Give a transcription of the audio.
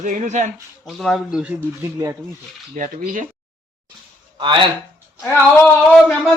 એનું છે ને. આમ તો મારી ડોશી દૂધની લેટવી છે. લેટવી છે. આયન. એ આવો આવો મહેમાન.